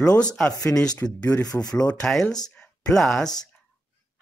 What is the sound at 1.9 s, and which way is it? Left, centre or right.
Speech, centre.